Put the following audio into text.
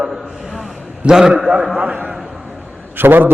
জানে। সবার।